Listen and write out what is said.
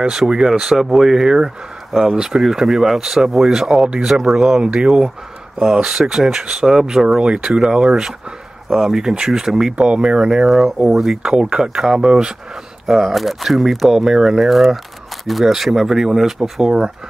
So we got a Subway here. This video is going to be about Subway's all December long deal. 6-inch subs are only $2. You can choose the meatball marinara or the cold cut combos. I got two meatball marinara. You guys seen my video on this before.